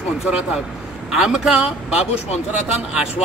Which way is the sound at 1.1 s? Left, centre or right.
Centre.